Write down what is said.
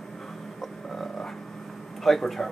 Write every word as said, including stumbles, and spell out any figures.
Uh, hyperterm.